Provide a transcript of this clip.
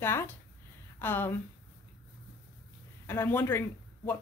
That. And I'm wondering what